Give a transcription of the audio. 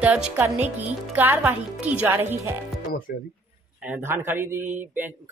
दर्ज करने की कार्रवाई की जा रही है। समस्या जी। धान खरीदी।